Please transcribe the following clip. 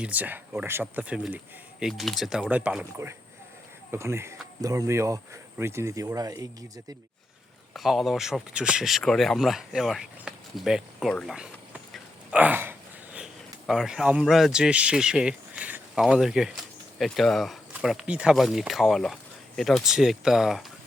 গির্জা, ওরা সাতটা ফ্যামিলি এই গির্জাটা ওরাই পালন করে। ওখানে ধর্মীয় রীতিনীতি ওরা এই গির্জাতে খাওয়া দাওয়া সব কিছু শেষ করে আমরা এবার ব্যাক করলাম। আর আমরা যে শেষে আমাদেরকে একটা ওরা পিঠা বানিয়ে খাওয়ালো, এটা হচ্ছে একটা।